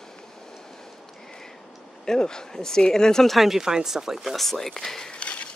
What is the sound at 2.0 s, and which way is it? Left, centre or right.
Speech, left.